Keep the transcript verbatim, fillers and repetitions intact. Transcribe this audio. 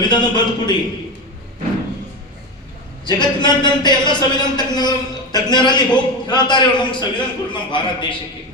ಸಂವಿಧಾನ ಬರೆದು ಕೊಡಿ. ಜಗತ್ತಿನಾದ್ಯಂತ ಎಲ್ಲ ಸಂವಿಧಾನ ತಜ್ಞ ತಜ್ಞರಲ್ಲಿ ಹೋಗಿ ಹೇಳ್ತಾರೆ, ನಮ್ಗೆ ಸಂವಿಧಾನ ಕೊಡಿ ನಮ್ಮ ಭಾರತ ದೇಶಕ್ಕೆ.